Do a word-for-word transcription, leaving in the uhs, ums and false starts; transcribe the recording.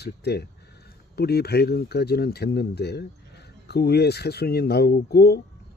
때 뿌리 발근까지는 됐는데 그 후에 새순이 나오고.